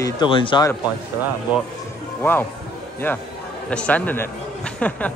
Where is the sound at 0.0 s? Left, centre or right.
Centre.